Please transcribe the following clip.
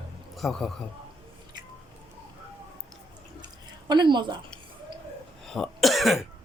খাও খাও খাও। অনেক মজা। হ্যাঁ।